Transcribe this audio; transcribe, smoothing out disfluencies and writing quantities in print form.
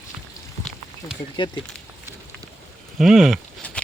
ಕೆತ್ತಿ. ಹ್ಞೂ.